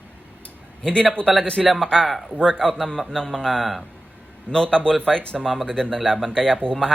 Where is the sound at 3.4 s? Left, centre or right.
Centre.